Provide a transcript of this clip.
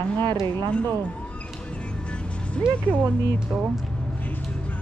Están arreglando. Mira qué bonito.